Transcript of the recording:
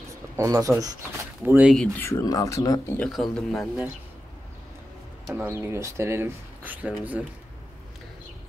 Ondan sonra buraya girdi, şuranın altına yakaladım ben de. Hemen bir gösterelim kuşlarımızı.